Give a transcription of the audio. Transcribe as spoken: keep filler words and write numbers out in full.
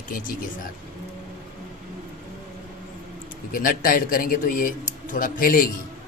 कैंची के साथ, क्योंकि नट टाइट करेंगे तो ये थोड़ा फैलेगी।